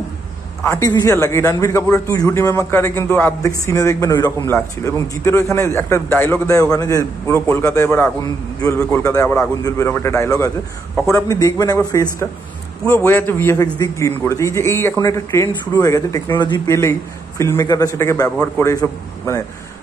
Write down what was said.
Artificial লাগে। রণবীর কাপুরের তু ঝুটি মে মাক্কারে কিন্তু অর্ধেক সিনে দেখবেন ওই রকম লাগছিল। এবং জিতেরও এখানে একটা ডায়লগ দেয় ওখানে যে পুরো কলকাতায় এবার আগুন জ্বলবে, কলকাতায় আবার আগুন জ্বলবে, এরকম একটা ডায়লগ আছে। তখন আপনি দেখবেন একবার ফেসটা পুরো বোঝা যাচ্ছে ভিএফএক্স দিয়ে ক্লিন করেছে। এই যে এই এখন একটা ট্রেন্ড শুরু হয়ে গেছে, টেকনোলজি পেলেই ফিল্ম মেকাররা সেটাকে ব্যবহার করে এসব মানে।